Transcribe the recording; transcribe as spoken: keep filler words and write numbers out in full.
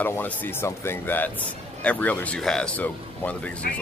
I don't want to see something that every other zoo has. So one of the biggest zoos.